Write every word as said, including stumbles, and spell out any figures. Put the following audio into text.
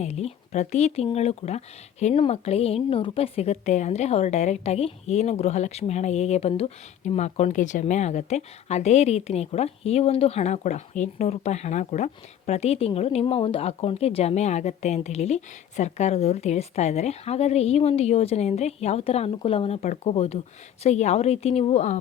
ಪ್ರತಿ ತಿಂಗಳು ಕೂಡ ಹೆಣ್ಣು ಮಕ್ಕಳಿಗೆ ಎಂಟುನೂರು ರೂಪಾಯಿ ಸಿಗುತ್ತೆ. ಅಂದರೆ ಅವರು ಡೈರೆಕ್ಟಾಗಿ ಏನು ಗೃಹಲಕ್ಷ್ಮಿ ಹಣ ಹೇಗೆ ಬಂದು ನಿಮ್ಮ ಅಕೌಂಟ್ಗೆ ಜಮೆ ಆಗುತ್ತೆ, ಅದೇ ರೀತಿಯೇ ಕೂಡ ಈ ಒಂದು ಹಣ ಕೂಡ ಎಂಟುನೂರು ರೂಪಾಯಿ ಹಣ ಕೂಡ ಪ್ರತಿ ತಿಂಗಳು ನಿಮ್ಮ ಒಂದು ಅಕೌಂಟ್ಗೆ ಜಮೆ ಆಗುತ್ತೆ ಅಂತ ಹೇಳಿ ಸರ್ಕಾರದವರು ತಿಳಿಸ್ತಾ ಇದ್ದಾರೆ. ಹಾಗಾದರೆ ಈ ಒಂದು ಯೋಜನೆ ಅಂದರೆ ಯಾವ ಥರ ಅನುಕೂಲವನ್ನು ಪಡ್ಕೋಬೋದು, ಸೊ ಯಾವ ರೀತಿ ನೀವು.